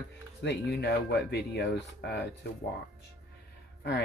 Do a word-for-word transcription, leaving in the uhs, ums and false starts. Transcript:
so that you know what videos uh, to watch. All right.